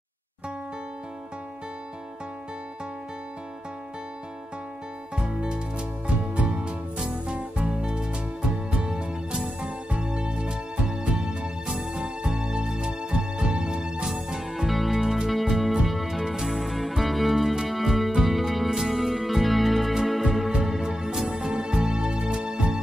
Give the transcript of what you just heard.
(no speech)